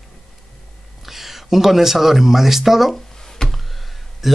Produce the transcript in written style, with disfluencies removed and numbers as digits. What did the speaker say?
Un condensador en mal estado.